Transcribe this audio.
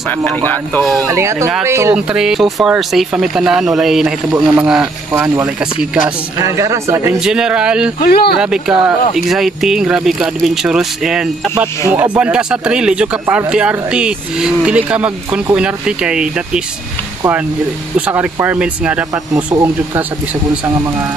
Alingatong. Alingatong Trail. So far safe kami tanan, walay nahitabo nga mga kuan, walay kasikas. But in general, grabe ka exciting, grabe ka adventurous, and dapat mo uban ka sa trail, di ka party-arty. Dili ka magkunko inarte kay that is kuan usa ka requirements nga dapat musuong jud ka sa bisag unsa nga mga.